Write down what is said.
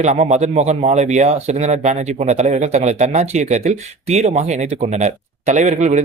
இல்லாமல் மதன் மோகன் மாளவியா, சுரேந்திரநாத் பானர்ஜி போன்ற தலைவர்கள் தங்களது தன்னாட்சி இயக்கத்தில் தீவிரமாக இணைத்துக் கொண்டனர். தலைவர்கள்.